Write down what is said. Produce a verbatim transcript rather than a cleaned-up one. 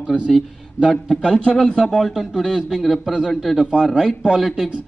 Democracy, that the cultural subaltern today is being represented far right politics.